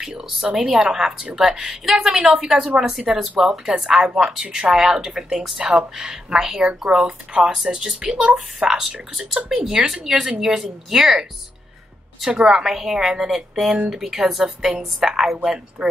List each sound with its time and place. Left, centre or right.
0.5 s a woman's voice: right
2.0 s a woman's voice: centre
12.3 s a woman's voice: centre